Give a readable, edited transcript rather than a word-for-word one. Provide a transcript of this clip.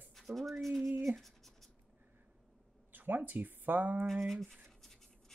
3, 25.